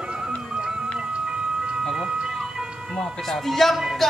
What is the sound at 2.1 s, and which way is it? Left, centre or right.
Music, centre.